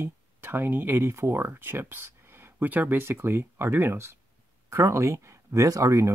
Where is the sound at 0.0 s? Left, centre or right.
Right.